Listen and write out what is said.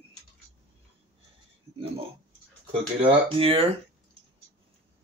And I'm gonna cook it up here.